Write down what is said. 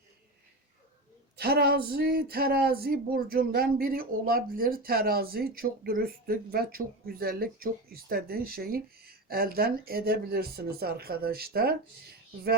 Terazi burcundan biri olabilir. Terazi çok dürüstlük ve çok güzellik, çok istediğin şeyi elden edebilirsiniz arkadaşlar. Ve